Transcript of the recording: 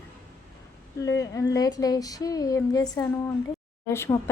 Late లేచి ఏం చేశాను అంటే 30.